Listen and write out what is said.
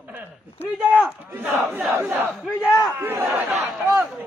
Sriwijaya! Bisa, bisa, bisa. Sriwijaya! Bisa.